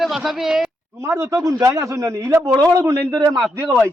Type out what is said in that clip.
বাঁচাবে। তোমার যত গুন্ডাইন আছইন না নি, ইলা বড় বড় গুন্ডাইন্তরে মাছ দিয়া খাওয়াই।